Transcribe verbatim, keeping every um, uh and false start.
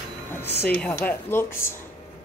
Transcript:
Let's see how that looks.